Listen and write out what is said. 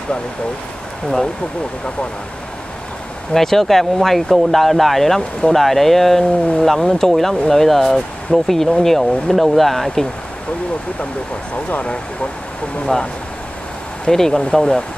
Toàn đến tối. Vâng. Tối không có một con cá con nào. Ngày trước em cũng hay câu đài đấy lắm, câu đài đấy lắm trôi lắm, là bây giờ rô phi nó nhiều, biết đâu ra ai kinh. Không, nhưng mà cứ tầm độ khoảng 6 giờ này không có. Vâng. Thế thì còn câu được.